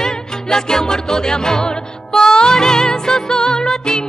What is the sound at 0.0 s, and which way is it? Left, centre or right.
Music, centre.